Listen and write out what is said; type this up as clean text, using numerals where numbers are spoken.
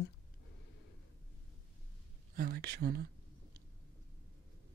I like Shauna.